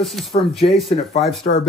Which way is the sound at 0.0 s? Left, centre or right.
Centre.